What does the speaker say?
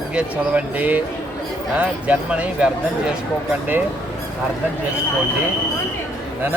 చదవండి. జన్మని వ్యర్థం చేసుకోకండి, అర్థం చేసుకోండి. నాన్న.